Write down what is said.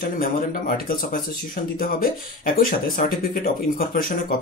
Memorandum, articles of association দিতে হবে। একই সাথে সার্টিফিকেট অফ ইনকর্পোরেশনের কপি।